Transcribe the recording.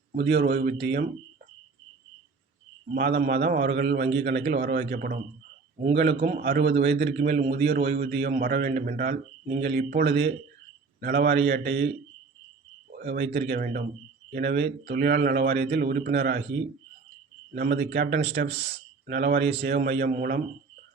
முதியோர் ஓய்வூதியம் மாதம் மாதம் அவர்கள் வங்கி கணக்கில் வர வைக்கப்படும். உங்களுக்கும் 60 வயதிற்கு மேல் முதியோர் ஓய்வூதியம் வர வேண்டும் என்றால் நீங்கள் இப்பொழுதே நலவாரிய அட்டையை வைத்திருக்க வேண்டும். எனவே தொழிலாளர் நல வாரியத்தில் உறுப்பினராகி நமது கேப்டன் ஸ்டெப்ஸ் நலவாரிய சேவை மையம் மூலம்.